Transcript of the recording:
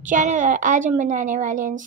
Channel. और आज हम बनाने वाले हैं।